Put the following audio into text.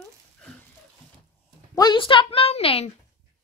Will you stop moaning?